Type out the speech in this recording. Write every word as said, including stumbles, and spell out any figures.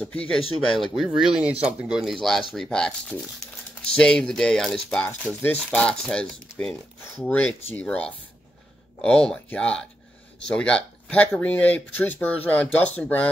The P K Subban, like, we really need something good in these last three packs to save the day on this box, because this box has been pretty rough. Oh, my God. So we got Pekka Rinne, Patrice Bergeron, Dustin Brown.